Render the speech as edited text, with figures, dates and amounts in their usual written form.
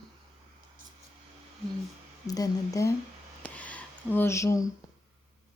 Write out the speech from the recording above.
Де-не-де ложу.